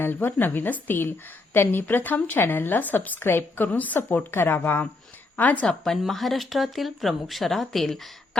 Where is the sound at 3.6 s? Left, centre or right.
Left.